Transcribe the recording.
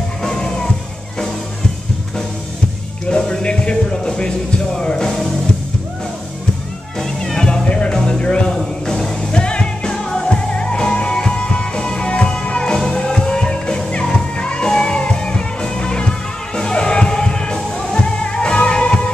Give it up for Nick Hippert on the bass guitar. How about Aaron on the drums?